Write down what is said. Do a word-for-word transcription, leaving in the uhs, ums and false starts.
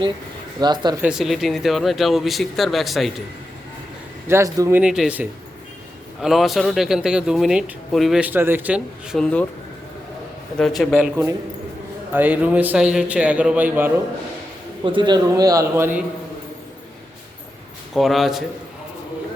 রাস্তার ফেসিলিটি নিতে পারবেন। এটা অভিষিক্তার ব্যাক সাইডে, জাস্ট দু মিনিট এসে আনোয়াশা রোড, এখান থেকে দু মিনিট। পরিবেশটা দেখছেন সুন্দর। এটা হচ্ছে ব্যালকনি। আর এই রুমের সাইজ হচ্ছে এগারো বাই বারো। প্রতিটা রুমে আলমারি করা আছে।